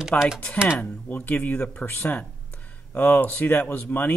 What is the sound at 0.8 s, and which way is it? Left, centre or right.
Speech, left.